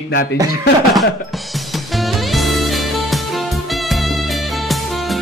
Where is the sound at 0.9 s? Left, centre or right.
Centre.